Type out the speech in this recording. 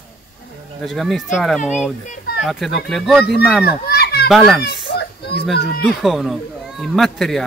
Već ga mi stvaramo ovdje. Dakle, dokle god imamo balans između duhovnog i materijalnog,